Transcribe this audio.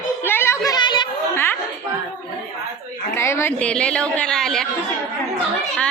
लय लवकर आल्या. हा, काय म्हणते, लय लवकर आल्या. हा.